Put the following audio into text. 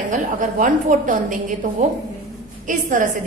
Angle अगर 1/4 turn देंगे तो वो इस तरह से।